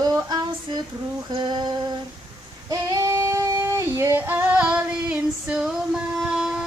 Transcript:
Zoals vroeger, je alleen zomaar.